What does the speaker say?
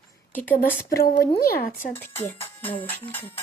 Тільки безпроводні, а це такі наушники.